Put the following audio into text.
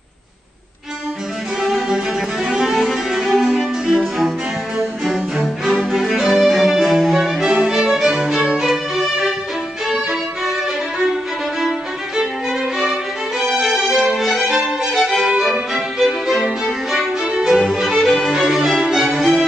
(no speech)